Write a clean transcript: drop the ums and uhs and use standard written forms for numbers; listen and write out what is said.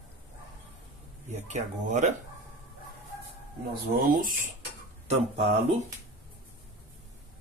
E aqui agora nós vamos tampá-lo.